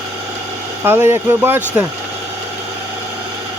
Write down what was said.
Але, як ви бачите,